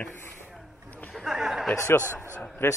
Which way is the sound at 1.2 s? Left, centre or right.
Centre.